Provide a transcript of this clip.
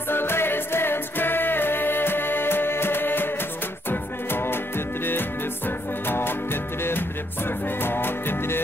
The latest dance craze. Surfing, surfing, surfing.